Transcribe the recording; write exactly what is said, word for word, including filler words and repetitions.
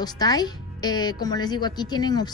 Los tie, eh, como les digo, aquí tienen opciones.